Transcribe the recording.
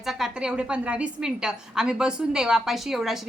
का तर एवढे 15-20 मिनटं आम्ही बसून देवापाशी एवढा श्री.